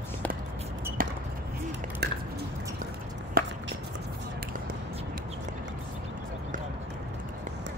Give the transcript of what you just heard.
7-1.